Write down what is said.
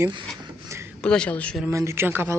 Burada çalışıyorum ben, dükkan kapalı.